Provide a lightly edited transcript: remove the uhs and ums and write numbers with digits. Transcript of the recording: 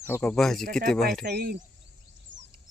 हो का, भाजी किती भारी. येईल.